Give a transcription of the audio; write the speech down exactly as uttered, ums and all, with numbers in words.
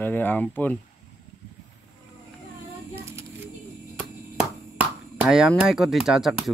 Ya ampun. Ayamnya ikut dicacak juga.